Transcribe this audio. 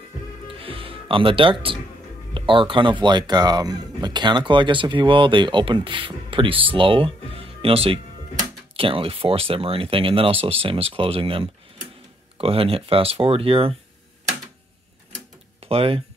The Decked are kind of like mechanical, I guess, if you will. They open pretty slow, you know, so you can't really force them or anything. And then also same as closing them. Go ahead and hit fast forward here. Play.